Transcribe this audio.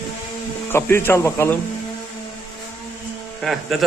Kapıyı çal bakalım. Heh, dede.